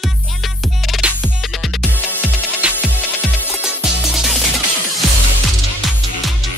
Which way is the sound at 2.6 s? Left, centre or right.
Centre.